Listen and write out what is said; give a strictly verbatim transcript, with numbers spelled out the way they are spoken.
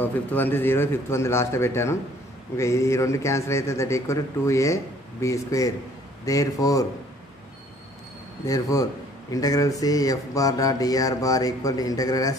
Fifth వన్ది zero, fifth వన్ది last పెట్టాను. ఇంకా ఈ రెండు cancel అయితే that equal two a b square. Therefore therefore integral C F bar dot dr bar equal integral.